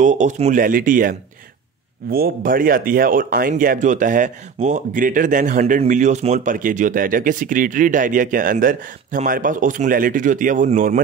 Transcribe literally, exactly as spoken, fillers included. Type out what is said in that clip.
ओस्मोलैलिटी है वो बढ़ जाती है और आयन गैप जो होता है वो greater than hundred milliosmole per kg होता है। जबकि सिक्रीटरी डायरिया के अंदर हमारे पास ओस्मोलैलिटी जो होती है वो नॉर्मल।